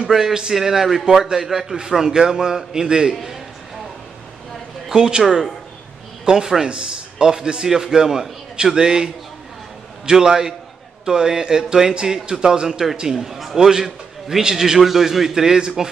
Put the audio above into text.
Breyer, CNN, I report directly from Gama in the Culture Conference of the City of Gama, today, July 20, 2013. Hoje, 20 de julho de 2013,